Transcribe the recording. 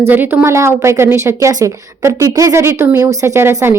जरी तुम्हाला हा उपाय करणे शक्य असेल तर तिथे जरी तुम्ही उसाच्या रसाने.